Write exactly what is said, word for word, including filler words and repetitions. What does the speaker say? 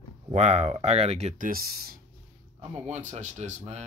Wow, I gotta get this. I'm gonna one-touch this, man.